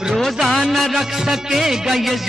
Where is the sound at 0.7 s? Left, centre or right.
Centre.